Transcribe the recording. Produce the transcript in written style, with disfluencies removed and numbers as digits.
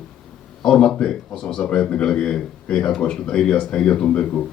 ಅವ್ರು ಮತ್ತೆ ಹೊಸ ಹೊಸ ಪ್ರಯತ್ನಗಳಿಗೆ ಕೈ ಹಾಕುವಷ್ಟು ಧೈರ್ಯ, ಸ್ಥೈರ್ಯ ತುಂಬಬೇಕು.